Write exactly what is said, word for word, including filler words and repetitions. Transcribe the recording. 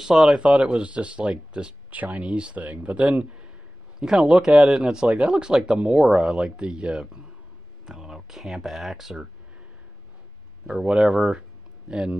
Saw it, I thought it was just like this Chinese thing, but then you kind of look at it and it's like, that looks like the Mora, like the, uh, I don't know, Camp Axe or, or whatever. And